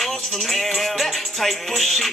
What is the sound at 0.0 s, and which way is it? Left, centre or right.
Music, centre.